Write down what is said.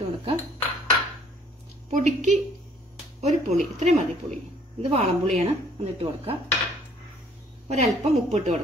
കൊടുക്കാം. പൊടിക്ക് ഒരു പുളി, ഇത്രയും മതി പുളി. ഇത് വാളംപുളിയാണ്, ഒന്നിട്ട് കൊടുക്കുക. ഒരല്പം ഉപ്പിട്ട് കൊടുക്കുക.